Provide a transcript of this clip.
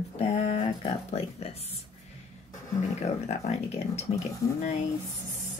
Back up like this. I'm gonna go over that line again to make it nice.